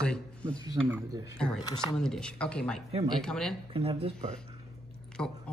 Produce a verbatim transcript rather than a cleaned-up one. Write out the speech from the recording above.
But there's some in the dish. All right, there's some in the dish. Okay, Mike. Here, Mike. Are you coming in? You can have this part. Oh,